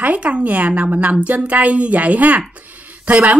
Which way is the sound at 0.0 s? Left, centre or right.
Right.